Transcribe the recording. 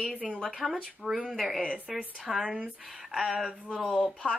Amazing. Look how much room there is. There's tons of little pockets.